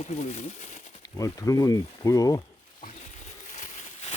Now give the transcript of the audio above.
어떻게 벌려 지금? 아, 들으면 보여.